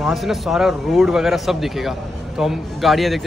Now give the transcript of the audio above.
वहाँ से ना सारा रोड वगैरह सब दिखेगा, तो हम गाड़ियाँ देखते।